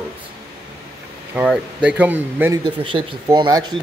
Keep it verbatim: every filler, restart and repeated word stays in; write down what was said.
All right, they come in many different shapes and form. Actually,